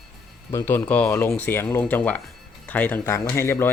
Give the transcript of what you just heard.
เบื้องต้นก็ลงเสียงลงจังหวะไทยต่างๆไว้ให้เรียบร้อย